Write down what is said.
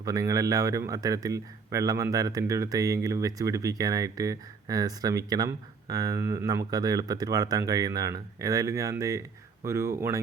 അപ്പോൾ നിങ്ങളെല്ലാവരും അത്തരത്തിൽ വെള്ളമന്ദാരത്തിന്റെ ഒരു തൈയെങ്കിലും വെച്ച് പിടിപ്പിക്കാനായിട്ട് ശ്രമിക്കണം. നമുക്കത് എളുപ്പത്തിൽ വളർത്താൻ കഴിയുന്നതാണ്. ഏതായാലും ഞാൻ ഒരു ഉണങ്ങിയ.